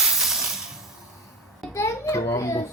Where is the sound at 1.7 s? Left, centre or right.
Left.